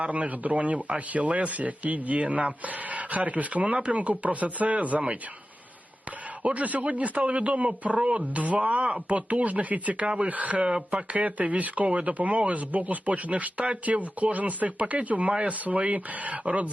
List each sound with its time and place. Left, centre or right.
0.0 s a man's voice: right
6.4 s a man's voice: right
10.6 s speech: right
10.9 s a man's voice: right